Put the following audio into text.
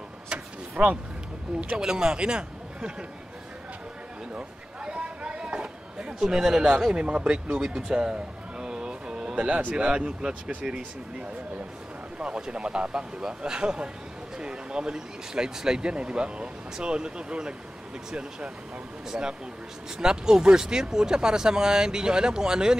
Si Frank. Pucha, walang makina. Yun, oh. Yan ang tunay na lalaki, may mga brake fluid dun sa Oo. Dala, di ba? Nasiraan yung clutch kasi recently. Ayan, ayan. Yung mga kotse na matapang, di ba? Kasi mga maliliit. Slide-slide yan eh, di ba? Oo. So ano to bro, ano siya, tawag doon, snap oversteer. Snap oversteer, pucha, para sa mga hindi nyo alam kung ano yun.